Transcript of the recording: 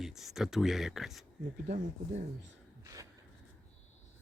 Статуя якась. Ну, підемо подивимось.